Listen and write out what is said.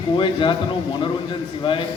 કોઈ જાતનું મનોરંજન સિવાય.